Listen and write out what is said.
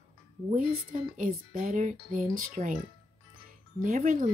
Wisdom is better than strength. Nevertheless,